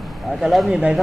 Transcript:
Đấy, cả lớp nhìn thấy không?